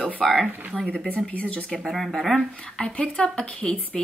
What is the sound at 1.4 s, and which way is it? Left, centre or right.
Speech, left.